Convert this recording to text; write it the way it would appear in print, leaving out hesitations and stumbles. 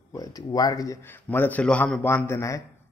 Wire के मदद से लोहा में बांध देना है।